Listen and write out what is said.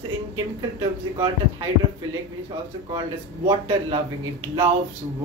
In chemical terms, we call it as hydrophilic, which is also called as water loving. It loves